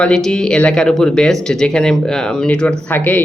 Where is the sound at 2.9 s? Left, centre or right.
Left.